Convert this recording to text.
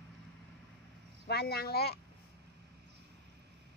วันยังและ